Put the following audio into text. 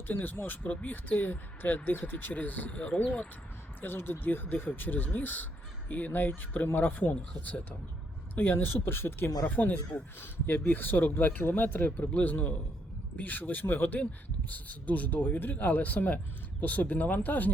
Ти не зможеш пробігти, треба дихати через рот. Я завжди дихав через ніс, і навіть при марафонах, оце там. Ну, я не супершвидкий марафонець був, я біг 42 кілометри приблизно більше 8 годин, тобто це дуже довгий відрізок, але саме по собі навантаження.